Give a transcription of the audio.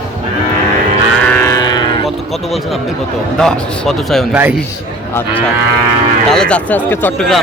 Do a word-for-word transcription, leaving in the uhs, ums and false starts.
কত কত বলছেন আপনি? কত? দশ। কত চাই উনি? বাইশ। আচ্ছা, তাহলে যাচ্ছে আজকে চট্টগ্রাম।